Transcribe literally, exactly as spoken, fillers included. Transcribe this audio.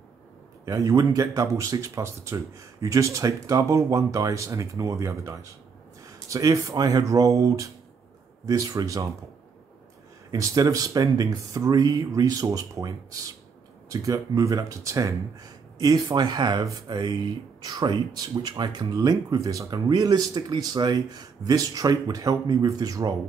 Yeah, you wouldn't get double six plus the two. You just take double one dice and ignore the other dice. So if I had rolled this, for example, instead of spending three resource points to get, move it up to ten, if I have a trait which I can link with this, I can realistically say this trait would help me with this roll.